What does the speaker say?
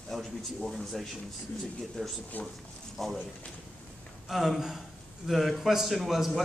LGBT organizations to get their support already? The question was, what